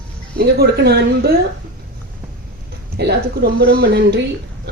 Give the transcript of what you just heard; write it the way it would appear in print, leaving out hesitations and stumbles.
நீங்கள் கொடுக்கிற அன்பு எல்லாத்துக்கும் ரொம்ப ரொம்ப நன்றி.